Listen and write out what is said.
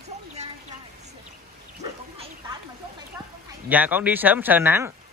Dạ con đi sớm sợ nắng.